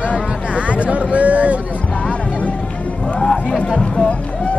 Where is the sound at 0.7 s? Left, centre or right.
Right.